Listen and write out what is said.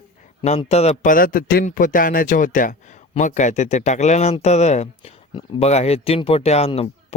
नंतर परत तीन पोत्या आणायच्या होत्या. मग काय, ते ते टाकल्यानंतर बघा, हे तीन पोत्या.